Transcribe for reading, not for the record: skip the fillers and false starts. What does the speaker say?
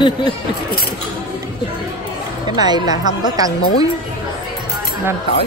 Cái này là không có cần muối nên khỏi.